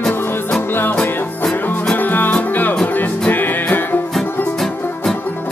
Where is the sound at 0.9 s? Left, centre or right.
Centre.